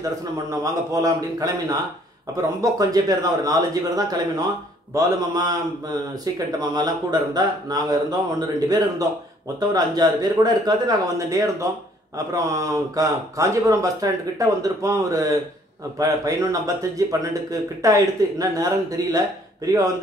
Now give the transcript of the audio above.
தரிசனம் பண்ணோம், வாங்க போகலாம் அப்படின்னு கிளம்பினா. அப்போ ரொம்ப கொஞ்சம் பேர் தான், ஒரு 4-5 பேர் தான் கிளம்பினோம். பாலு மாமா, ஸ்ரீகண்ட மாமாலாம் கூட இருந்தால் நாங்கள் இருந்தோம். 1-2 பேர் இருந்தோம். மொத்தம் ஒரு 5-6 பேர் கூட இருக்காது. நாங்கள் வந்துட்டே இருந்தோம். அப்புறம் காஞ்சிபுரம் பஸ் ஸ்டாண்டு கிட்ட வந்திருப்போம். ஒரு 11:55 12க்கு கிட்ட ஆயிடுத்து. என்ன நேரம்னு தெரியல. பெரியவா வந்து